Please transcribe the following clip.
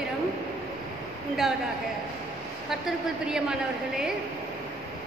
உண்டாவதாக. கர்த்தருக்குள் பிரியமானவர்களே.